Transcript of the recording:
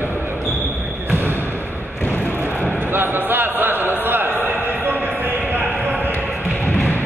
Назад, назад, Саша, назад!